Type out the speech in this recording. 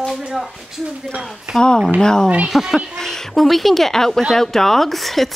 Two of the dogs. Oh no. When we can get out without dogs, it's